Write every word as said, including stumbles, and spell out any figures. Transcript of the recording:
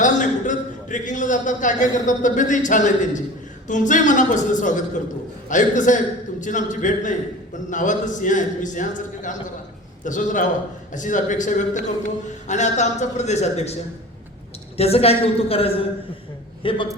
नाही कुठं ट्रेकिंगला जातात, काय काय करतात, तब्येतही छान आहे त्यांची. तुमचंही मनापासून स्वागत करतो. आयुक्त साहेब, तुमची ना आमची भेट नाही, पण नावातच सिंह आहे, तुम्ही सिंहासारखं काम करा, तसंच राहावं अशीच अपेक्षा व्यक्त करतो. आणि आता आमचा प्रदेश अध्यक्ष, त्याचं काय कौतुक करायचं हे बघ.